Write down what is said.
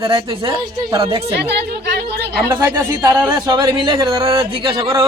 রাইত হইছে, তারা দেখছে না। আমরা চাইতেছি তারা সবাই মিলে তারা জিজ্ঞাসা করা।